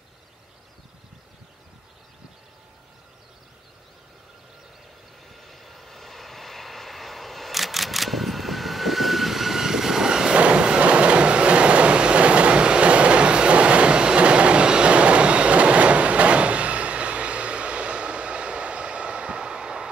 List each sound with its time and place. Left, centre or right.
5.3 s vehicle: centre
10.4 s train: right